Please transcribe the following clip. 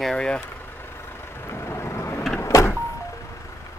Area.